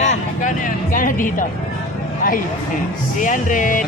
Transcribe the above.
Magkano yan? Magkano dito? Ay, 300.